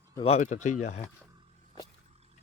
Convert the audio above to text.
વાવેતર થઈ જશે.